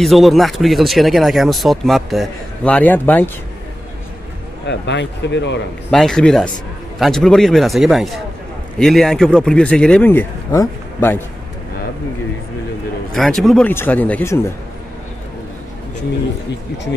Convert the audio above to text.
Dollar naqd pulga qilishgan ekan, akamiz sotmabdi. Variant bank. Ha, bank qilib beraveramiz. Bank qilib berasiz. Qancha pul borga qilib berasiz aka bank? Yili ham ko'proq pul bersa kerak bunga, ha? Bank. Ha, bunga 100 million beramiz. Qancha pul borga chiqadi endi aka shunda? 3000.